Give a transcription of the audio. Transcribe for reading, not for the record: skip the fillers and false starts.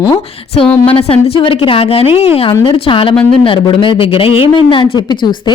So మన సందు చివరికి రాగానే అందరూ చాలా మంది ఉన్నారు బుడమేరు దగ్గర. ఏమైందా అని చెప్పి చూస్తే